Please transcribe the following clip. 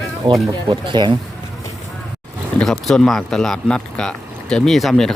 อ่อนบักกวดแข็ง นะครับส่วนมากตลาดนัดกะจะมีซ้ำเนี่ย